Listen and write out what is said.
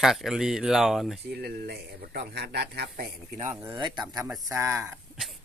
ຄັກອີ່ຫຼີຫຼໍ່ນີ້ ສີແຫຼ້ໆ ບໍ່ຕ້ອงหาดัดหาแปงพี่น้องเอ้ย ตามธรรมชาติ